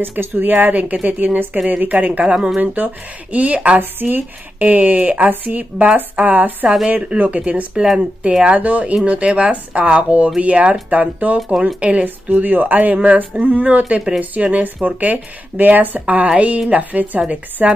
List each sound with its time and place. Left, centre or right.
0.0 s speech: right
2.3 s speech: right
2.6 s speech: right
11.3 s speech: centre
11.6 s speech: right
12.3 s speech: right